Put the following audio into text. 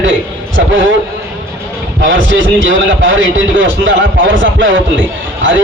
Suppose power station నుంచి ఏ విధంగా power ఇంటింటికి వస్తుందో అలా పవర్ సప్లై అవుతుంది. అది.